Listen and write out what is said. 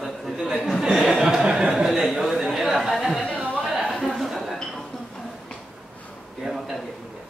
Itu lah, iyo katanya lah. Dia makan dia.